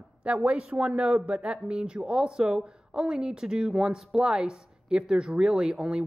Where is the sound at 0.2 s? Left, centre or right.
Right.